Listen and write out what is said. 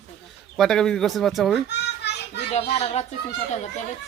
কয় টাকা বিক্রি করছেন বাচ্চা ভাবি? দুইটা ভাড়ার বাচ্চা 6000 টাকা।